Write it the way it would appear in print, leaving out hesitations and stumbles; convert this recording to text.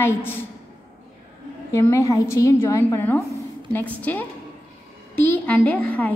எம்ஏஹெச்சையும் join பண்ணணும். Next T and H.